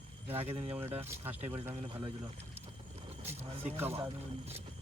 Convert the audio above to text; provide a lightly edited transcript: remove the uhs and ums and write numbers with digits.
এর আগের দিন যেমন এটা ফার্স্টে করেছিলাম, কিন্তু ভালো হয়েছিল। শিক কাবাব।